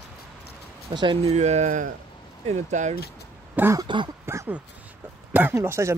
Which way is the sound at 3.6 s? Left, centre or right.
Right.